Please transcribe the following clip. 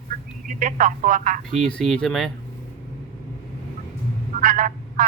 ที่เลขสองตัวค่ะ PC ใช่ไหม ค่ะแล้วค่ะ